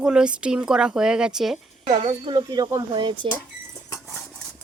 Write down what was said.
গুলো স্টিম করা হয়ে গেছে। মোমোসগুলো কীরকম হয়েছে।